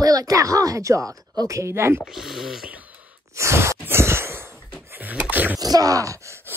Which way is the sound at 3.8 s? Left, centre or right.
Right.